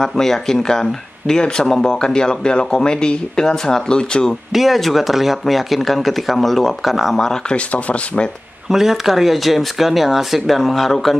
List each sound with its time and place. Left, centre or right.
0.0 s speech: centre
4.5 s speech: centre
7.2 s speech: centre
7.5 s speech: left
8.6 s speech: centre